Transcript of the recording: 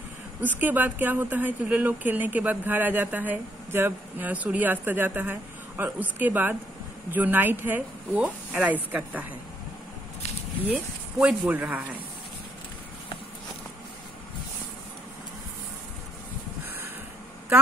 उसके बाद क्या होता है, चिल्ड्रन लोग खेलने के बाद घर आ जाता है जब सूर्य अस्त जाता है, और उसके बाद जो नाइट है वो अराइज करता है। ये पोएट बोल रहा है।